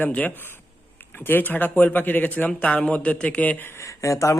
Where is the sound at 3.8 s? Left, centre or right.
Left.